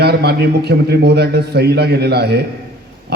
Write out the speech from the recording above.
माननीय मुख्यमंत्री महोदयाकडे सहीला गेलेला आहे.